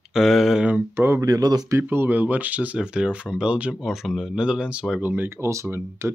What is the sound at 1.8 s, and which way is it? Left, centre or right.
Speech, right.